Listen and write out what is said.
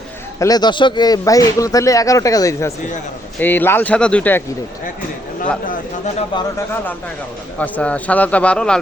তাহলে দর্শক, ভাই এগুলো তাহলে 11 টাকা যাইতেছে আজকে। এই লাল সাদা দুইটা একই রেট? একই রেট, সাদাটা 12 টাকা, লালটা 11 টাকা। আচ্ছা, সাদাটা 12, লাল।